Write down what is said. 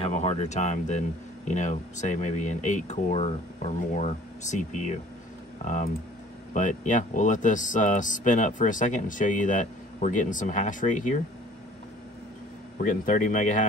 Have a harder time than, you know, say maybe an 8 core or more CPU. But yeah, we'll let this spin up for a second and show you that we're getting some hash rate here. We're getting 30 megahash.